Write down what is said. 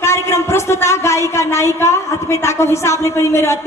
कार्यक्रम प्रस्तुता गायिका नायिका आत्मीयताको हिसाबले पनि मेरो।